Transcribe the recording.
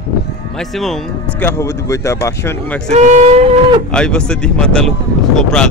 Mas, Simão, diz que a arroba de boi tá baixando, como é que você diz? Aí você desmantela os compradores.